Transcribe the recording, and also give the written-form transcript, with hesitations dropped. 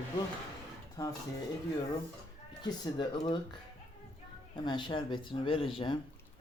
Tavsiye ediyorum. İkisi de ılık. Hemen şerbetini vereceğim.